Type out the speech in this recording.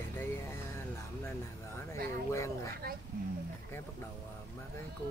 Đây làm đây là ở đây quen rồi. Cái bắt đầu mấy cái cô.